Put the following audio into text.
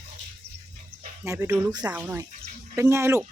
ไหนไปดูลูกสาวหน่อย เป็นไงลูก?